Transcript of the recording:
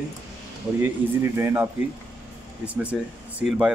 और ये easily drain आपकी इसमें से सील बाहर।